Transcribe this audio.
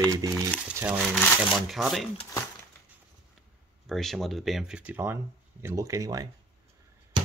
The Italian M1 carbine, very similar to the BM59 in look anyway.